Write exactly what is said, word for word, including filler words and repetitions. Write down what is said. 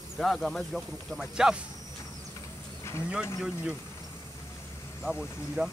Gaago amazzi gakulukuta makyafu nnyo nnyo nnyo, nga bw'okiwulira.